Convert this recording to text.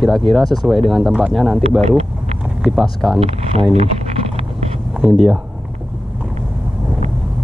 Kira-kira sesuai dengan tempatnya nanti baru dipaskan. Nah, ini dia.